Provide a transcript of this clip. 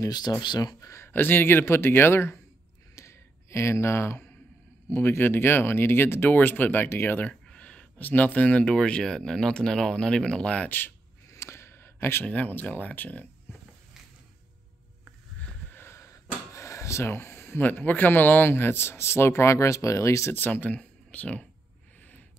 New stuff. So I just need to get it put together, and we'll be good to go. I need to get the doors put back together. There's nothing in the doors yet. No, nothing at all. Not even a latch. Actually, that one's got a latch in it. So, but we're coming along. That's slow progress, but at least it's something. So.